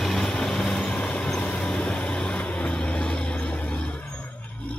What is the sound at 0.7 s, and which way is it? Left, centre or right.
Vehicle, left.